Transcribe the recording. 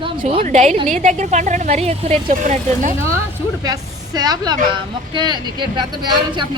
చూడు, డైలీ నీ దగ్గర కొంటారని మరీ ఎక్కువ రేటు చెప్పినట్టున్నా. నేను చూడు, పెద్ద చేపలమ్మా మొక్కే నీకే పెద్ద బేరం చెప్పను.